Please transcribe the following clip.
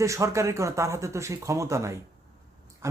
সরকারের কেন, তার হাতে তো সেই ক্ষমতা নাই।